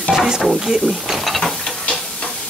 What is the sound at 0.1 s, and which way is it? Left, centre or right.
Stir, centre.